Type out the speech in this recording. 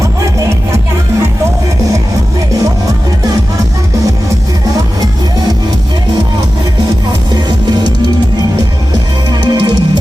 (no speech)